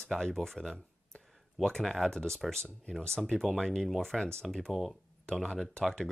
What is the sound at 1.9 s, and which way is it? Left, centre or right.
Speech, centre.